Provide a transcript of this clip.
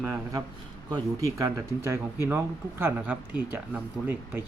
มานะครับ ก็อยู่ที่การตัดสินใจของพี่น้องทุกๆท่านนะครับ ที่จะนำตัวเลขไป